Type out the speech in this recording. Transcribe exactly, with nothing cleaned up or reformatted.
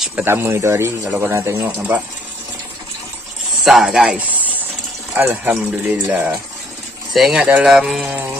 Pertama itu hari, kalau korang tengok nampak. Besar guys. Alhamdulillah. Saya ingat dalam.